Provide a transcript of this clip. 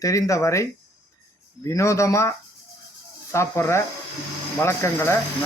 தெரிந்த வரை வினோதமாக சாப்பிட்ற வழக்கங்களை.